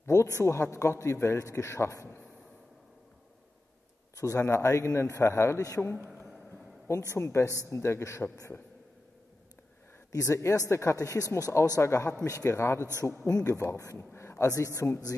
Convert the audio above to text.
Wozu hat Gott die Welt geschaffen? Zu seiner eigenen Verherrlichung und zum Besten der Geschöpfe. Diese erste Katechismusaussage hat mich geradezu umgeworfen, als ich sie